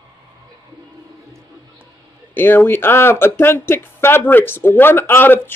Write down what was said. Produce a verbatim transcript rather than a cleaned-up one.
And we have Authentic Fabrics, one out of